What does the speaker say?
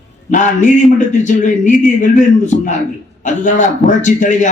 நான் நீதிமன்றத்தில் செல்வேன், நீதியை வெல்வேன் என்று சொன்னார்கள். அதுதான் புரட்சி தலைவி.